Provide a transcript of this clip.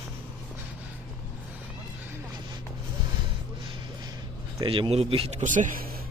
এই যে মুরব্বি হিট করছে।